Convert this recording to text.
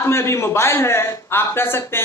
में अभी मोबाइल है, आप कह सकते हैं।